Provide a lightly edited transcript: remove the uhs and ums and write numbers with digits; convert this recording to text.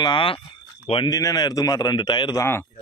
வண்டினே நான் எடுத்துக்க மாட்டேன், 2 டயர் தான்.